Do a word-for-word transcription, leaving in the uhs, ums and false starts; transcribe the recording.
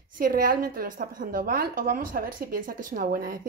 Si realmente lo está pasando mal o vamos a ver si piensa que es una buena decisión.